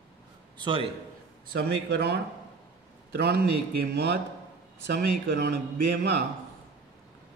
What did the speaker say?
Sorry, સમીકરણ 3ની કિંમત સમીકરણ 2માં.